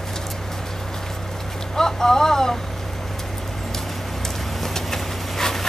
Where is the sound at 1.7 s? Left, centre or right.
Centre.